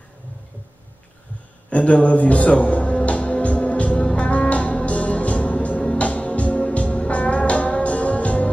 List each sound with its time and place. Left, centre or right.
1.7 s music: left